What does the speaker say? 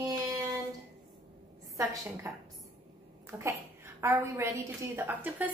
And suction cups. Okay, are we ready to do the octopus?